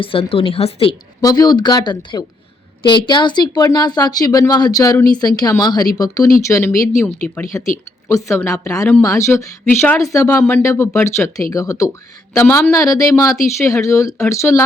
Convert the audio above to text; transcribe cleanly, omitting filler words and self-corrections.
સંતોની હસ્તે ભવ્ય ઉદ્ઘાટન થયું. તે ઐતિહાસિક પળના સાક્ષી બનવા હજારોની સંખ્યામાં હરિભક્તોની જનમેદની ઉમટી પડી હતી. ઉત્સવના પ્રારંભમાં જ વિશાળ સભા મંડપ ભરચક થઈ ગયો હતો. તમામના હૃદયમાં અતિશય હર્ષોલ્લાસ.